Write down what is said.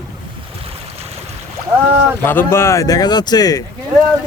মাধব ভাই দেখা যাচ্ছে?